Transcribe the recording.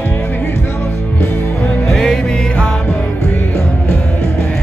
Let me hear you, fellas. Baby, I'm a real good man.